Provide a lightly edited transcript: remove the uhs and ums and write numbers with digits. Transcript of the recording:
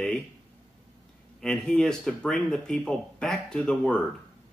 And he is to bring the people back to the Word.